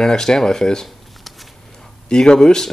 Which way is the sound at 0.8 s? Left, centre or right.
Centre.